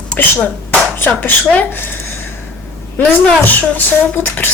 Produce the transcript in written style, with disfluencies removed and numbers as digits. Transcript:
Пішли. Все, пішли. Не знаю, що це буде.